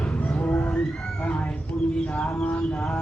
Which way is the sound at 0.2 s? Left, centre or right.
Left.